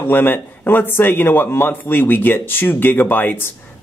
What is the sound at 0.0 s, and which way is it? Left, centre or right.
Speech, left.